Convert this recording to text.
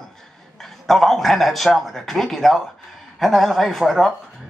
Nå, Vagn, han er et sørme, der kvik i dag. Han er allerede fået op.